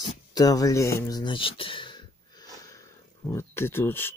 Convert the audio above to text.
Вставляем, значит, вот эту вот.